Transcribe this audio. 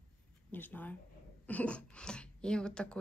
Не знаю. И вот такой.